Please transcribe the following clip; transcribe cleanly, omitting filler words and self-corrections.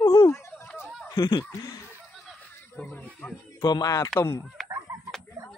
Bom atom.